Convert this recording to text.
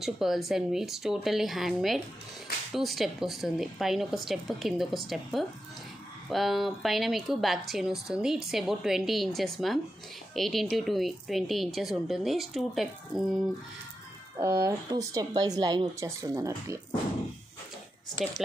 Pearls and beads, totally handmade. Two step వస్తుంది, పైన ఒక స్టెప్, కింద ఒక స్టెప్. పైన మీకు బ్యాక్ చైన్ వస్తుంది. It's about 20 inches, ma'am. 18 to 20 inches ఉంటుంది. Two step wise line వచ్చేస్తుంది అన్నట్లు స్టెప్.